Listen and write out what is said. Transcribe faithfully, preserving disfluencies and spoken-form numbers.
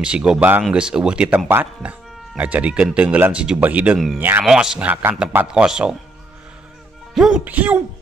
Si Gobang geus euweuh ti tempatna, ngajadikeun teunggelan si Jubah Hideung nyamos ngahakan tempat kosong. Wut hiu.